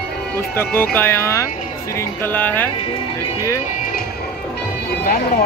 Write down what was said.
पुस्तकों का यहाँ श्रृंखला है, देखिए।